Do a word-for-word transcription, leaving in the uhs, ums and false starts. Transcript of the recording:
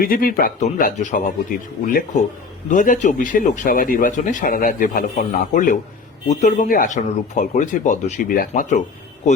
বিজেপির প্রাক্তন রাজ্য সভাপতির। উল্লেখ্য, দু হাজার চব্বিশে লোকসভা নির্বাচনে সারা রাজ্যে ভালো ফল না করলেও উত্তরবঙ্গে আশানুরূপ ফল করেছে পদ্ম শিবির। একমাত্র।